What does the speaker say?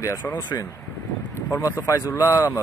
Şonuň üçin hormatly Faýzulla agamyz.